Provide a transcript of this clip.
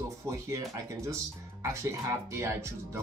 So for here, I can just actually have AI choose the